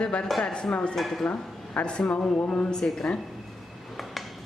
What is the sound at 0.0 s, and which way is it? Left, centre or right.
Speech, left.